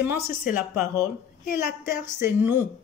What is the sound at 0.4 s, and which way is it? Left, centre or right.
Speech, left.